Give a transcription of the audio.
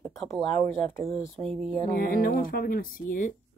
a couple hours after this, maybe. I don't know. And no one's probably gonna see it.